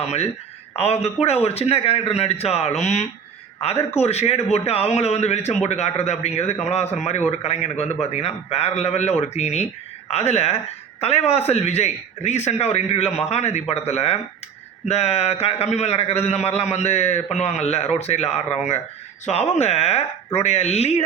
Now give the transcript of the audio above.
அவங்க கூட ஒரு சின்ன கேரக்டர் நடித்தாலும் அதற்கு ஒரு ஷேடு போட்டு அவங்கள வந்து வெளிச்சம் போட்டு காட்டுறது அப்படிங்கிறது கமலஹாசன் மாதிரி ஒரு கலைஞனுக்கு வந்து பார்த்திங்கன்னா வேறு லெவலில் ஒரு தீனி. அதில் தலைவாசல் விஜய் ரீசெண்டாக ஒரு இன்டர்வியூவில் மகாநதி படத்தில் இந்த கம்பி மேல் நடக்கிறது இந்த மாதிரிலாம் வந்து பண்ணுவாங்கல்ல ரோட் சைடில் ஆடுறவங்க. ஸோ அவங்களுடைய லீட்.